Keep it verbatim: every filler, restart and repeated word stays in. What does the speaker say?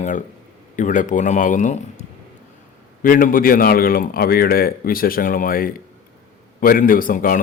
ഇവിടെ പൂർണ്ണമാകുന്നു. വീണ്ടും പുതിയ നാളുകളും അവയുടെ വിശേഷങ്ങളുമായി വരും ദിവസം കാണും.